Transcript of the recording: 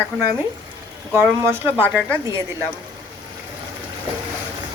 এখন আমি গরম মশলা বাটাটা দিয়ে দিলাম।